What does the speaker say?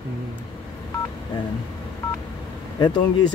Ayan. Etong G.